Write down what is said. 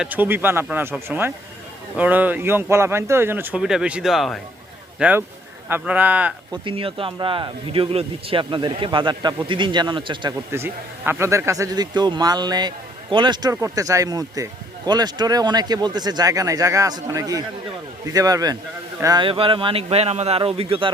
ছবি পান আপনারা সবসময়, ওরা ইয়ং পলা পান তো, ওই জন্য ছবিটা বেশি দেওয়া হয়। যাই হোক, আপনারা প্রতিনিয়ত আমরা ভিডিওগুলো দিচ্ছি আপনাদেরকে, বাজারটা প্রতিদিন জানানোর চেষ্টা করতেছি। আপনাদের কাছে যদি কেউ মাল নেয়, কোলেস্টোর করতে চায় এই মুহূর্তে, কোলেস্টোরে অনেকে বলতেছে জায়গা নাই, জায়গা আছে তো নাকি? দিতে পারবেন? এবারে মানিক ভাইয়ের আমাদের আরও অভিজ্ঞতা।